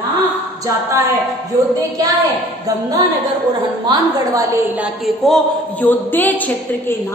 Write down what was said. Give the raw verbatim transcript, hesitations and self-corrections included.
जाता है। योद्धे क्या है? गंगानगर और हनुमानगढ़ वाले इलाके को योद्धे क्षेत्र के नाम।